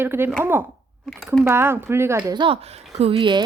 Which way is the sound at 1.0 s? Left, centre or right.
Centre.